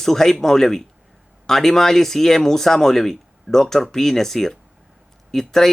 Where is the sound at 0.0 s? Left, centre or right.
Centre.